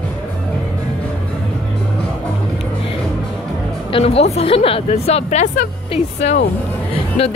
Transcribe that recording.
Eu não vou falar nada, só presta atenção no